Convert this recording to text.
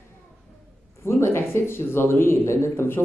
بيقول ما تحسدش الظالمين، لأن أنت ما.